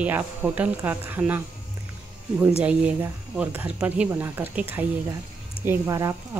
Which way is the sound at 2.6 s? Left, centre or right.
Centre.